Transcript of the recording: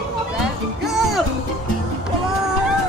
Let's go! Come on!